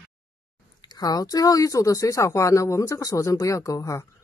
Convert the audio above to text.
好，最后一组的水草花呢，我们这个锁针不要钩哈。